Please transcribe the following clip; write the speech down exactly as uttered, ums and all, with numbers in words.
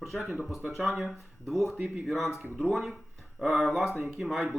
Причетні до постачання двох типів іранських дронів, е, власне, які мають.